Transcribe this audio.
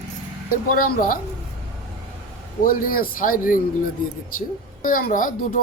এরপরে আমরা ওয়েল্ডিংয়ের সাইড রিংগুলো দিয়ে দিচ্ছি। আমরা দুটো।